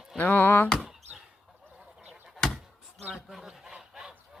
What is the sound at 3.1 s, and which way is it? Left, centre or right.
Fowl, centre.